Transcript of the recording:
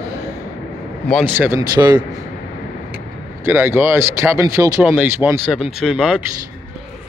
172. G'day guys, cabin filter on these 172 Mercs.